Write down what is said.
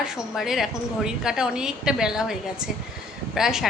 সোমবারের এখন ঘড়ির কাঁটা অনেকটা বেলা হয়ে গেছে, প্রায়।